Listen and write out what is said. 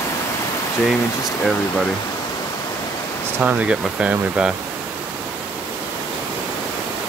Jamie, just everybody. It's time to get my family back.